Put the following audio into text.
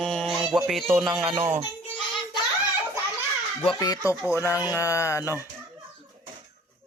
Guwapito ng ano. Guwapito po ng ano.